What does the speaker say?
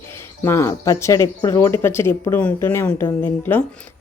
మా పచ్చడి ఎప్పుడు, రోటి పచ్చడి ఎప్పుడు ఉంటూనే ఉంటుంది ఇంట్లో.